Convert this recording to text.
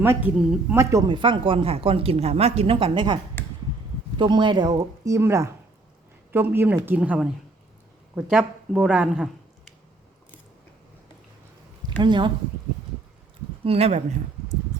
มากินมาจมให้ฟังก่อนค่ะก่อนกินค่ะ มากินน้ำกันเลยค่ะ จมเมื่อยเดี๋ยวอิ่มล่ะ จมอิ่มแล้วกินค่ะวันนี้ ก๋วยจั๊บโบราณค่ะ ข้าวเหนียว นี่แบบนี้ค่ะ